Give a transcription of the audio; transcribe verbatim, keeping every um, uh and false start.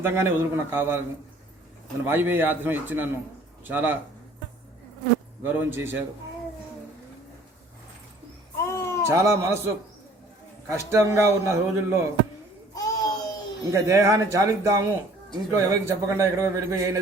సొంతంగానే వదులుకున్న కావాలని నన్ను వాయువేయ ఆశ్రమం ఇచ్చి నన్ను చాలా గౌరవం చేశారు. చాలా మనసు కష్టంగా ఉన్న రోజుల్లో ఇంకా దేహాన్ని చాలిద్దాము, ఇంట్లో ఎవరికి చెప్పకుండా ఎక్కడికో వెళ్ళిపోయి ఏ.